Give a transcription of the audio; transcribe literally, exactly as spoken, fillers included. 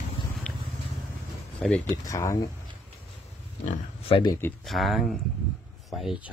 ไฟเบรกติดค้าง ไฟเบรกติดค้าง ไฟ